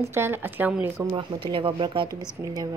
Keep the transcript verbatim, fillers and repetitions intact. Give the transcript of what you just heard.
Style. अस्सलाम वालेकुम रहमतुल्लाहि व बरकातुहू। बिस्मिल्लाह।